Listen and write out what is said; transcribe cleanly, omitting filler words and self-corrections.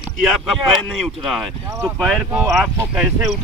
कि आपका पैर नहीं उठ रहा है, तो पैर को आपको कैसे उठ।